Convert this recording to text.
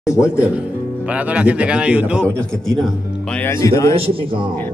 Walter. Para toda la gente que gana YouTube. Patagonia Argentina. Con el Aldino, Ciudad de.